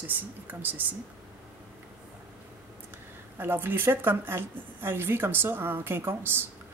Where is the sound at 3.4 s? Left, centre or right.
Right.